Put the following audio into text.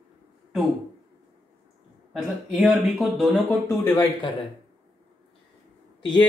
2, मतलब ए और बी को दोनों को 2 डिवाइड कर रहा है। तो ये।